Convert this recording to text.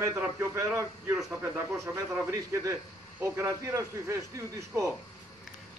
Μέτρα πιο πέρα, γύρω στα 500 μέτρα, βρίσκεται ο κρατήρας του ηφαιστείου της Κω.